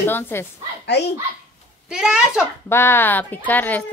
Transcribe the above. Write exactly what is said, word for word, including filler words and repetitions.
Entonces. Ahí. Tira eso. Va a picar este.